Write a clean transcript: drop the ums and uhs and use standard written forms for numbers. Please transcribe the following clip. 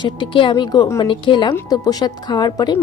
প্রসাদটিকে আমি মানে খেলাম। তো প্রসাদ খাওয়ার পরে।